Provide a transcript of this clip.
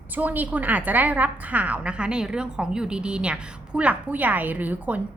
ช่วงนี้คุณอาจจะได้รับข่าวนะคะ ในเรื่องของอยู่ดีๆเนี่ยผู้หลักผู้ใหญ่หรือคน